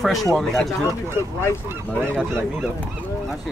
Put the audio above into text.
Freshwater. They got you too? No, they ain't got you like me though.